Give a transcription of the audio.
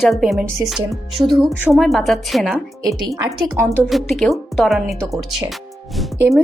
Payment system শুধু সময় বাঁচাচ্ছে না, এটি আর্থিক অন্তর্ভুক্তিকেও ত্বরান্বিত করছে।